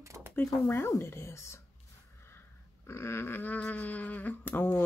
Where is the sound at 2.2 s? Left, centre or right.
Left.